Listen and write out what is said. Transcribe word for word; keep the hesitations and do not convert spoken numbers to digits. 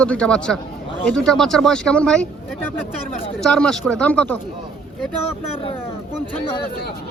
দুইটা বাচ্চা, এই দুইটা বাচ্চার বয়স কেমন ভাই? এটা আপনার চার মাস করে। চার মাস করে। দাম কত? এটাও আপনার পঞ্চান্ন হাজার।